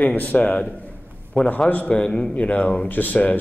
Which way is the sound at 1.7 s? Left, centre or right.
Left.